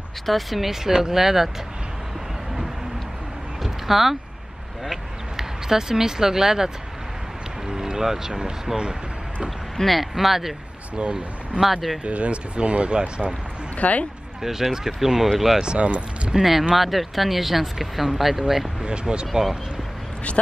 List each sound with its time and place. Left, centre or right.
0.3 s speech: centre
3.6 s vehicle: centre
5.4 s speech: centre
9.8 s speech: centre
11.0 s speech: right
11.6 s speech: centre
12.0 s speech: right
13.7 s speech: left
14.4 s speech: centre
15.6 s speech: right
16.3 s speech: centre
18.8 s speech: right